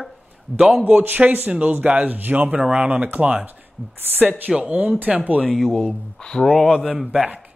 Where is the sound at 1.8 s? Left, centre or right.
Right.